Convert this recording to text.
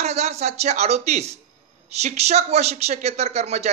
4738 शिक्षक व शिक्षकेतर कर्मचारी.